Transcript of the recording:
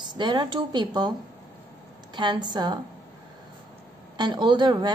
There are two people, Cancer, an older